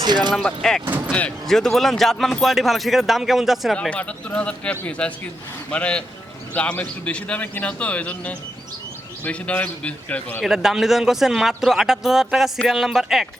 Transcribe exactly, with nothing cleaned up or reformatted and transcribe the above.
Serial number এক। এক। যেহেতু বললাম জাতমান কোয়ালিটি ভালো, সেক্ষেত্রে দাম কেমন যাচ্ছেন আপনি? দাম আটাত্তর হাজার টাকা পিস। আজকে মানে দাম একটু বেশি দামে কিনা তো, এই জন্য বেশি দামে বিক্রয় করা। এটার দাম নির্ধারণ করছেন মাত্র আটাত্তর হাজার টাকা, সিরিয়াল নাম্বার এক।